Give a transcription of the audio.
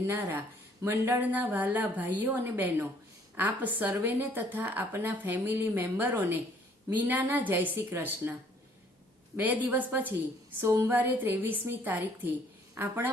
રહેનારા મંડળના વાલા ભાઈઓ અને બહેનો, આપ સર્વેને તથા આપના ફેમિલી મેમ્બરોને મીનાના જય શ્રી કૃષ્ણ. 2 દિવસ પછી સોમવારે 23મી તારીખથી આપણા